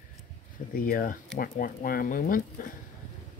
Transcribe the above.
For the wah wah wah moment.